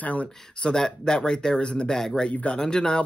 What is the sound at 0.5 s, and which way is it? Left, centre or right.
Speech, centre.